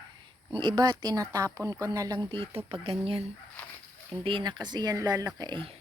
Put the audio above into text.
Yung iba, tinatapon ko na lang dito pag ganyan. Hindi na kasi yan lalaki eh.